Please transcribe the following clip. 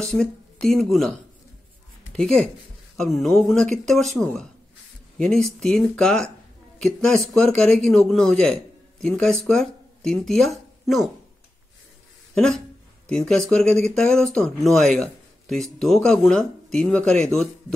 वर्ष में 3 गुना, ठीक है। अब 9 गुना कितने वर्ष में होगा, यानी इस 3 का कितना स्क्वायर करे कि 9 गुना हो जाए। 3 का स्क्वायर 3 तिया 9, है ना। 3 का स्क्वायर करें तो कितना आएगा दोस्तों, 9 आएगा। तो इस 2 का गुणा 3 में करें, 2।